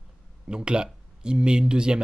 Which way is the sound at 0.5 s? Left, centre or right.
Right.